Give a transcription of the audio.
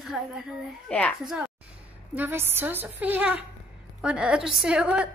Tror jeg godt, det. Ja. Så. Nå, hvad så, Sofia? Hvordan er det, du ser ud?